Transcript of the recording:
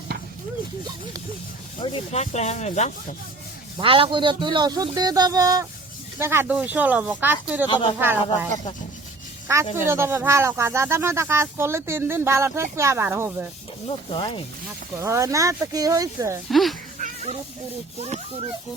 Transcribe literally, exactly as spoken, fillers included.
ওইটি থাকলে আমি বাঁচতাম। ভালো করে তুলে ওষুধ দিয়ে দেবো, দেখা দুইশো লবো, কাজ করে দেবো ভালো কাজ। কাজ করে দেবো ভালো কাজ। আধা মাথা কাজ করলে তিন দিন ভালো থাকবে, আবার হবে। লোক হয়। হয় না তো কি হয়েছে? কুরুত কুরুত কুরুত কুরুত।